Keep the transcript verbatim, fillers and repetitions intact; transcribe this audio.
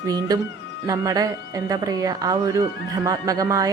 വീണ്ടും നമ്മുടെ എന്താ പറയുക, ആ ഒരു ഭ്രമാത്മകമായ.